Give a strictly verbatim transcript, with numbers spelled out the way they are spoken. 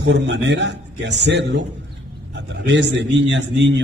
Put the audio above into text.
Mejor manera que hacerlo a través de niñas, niños.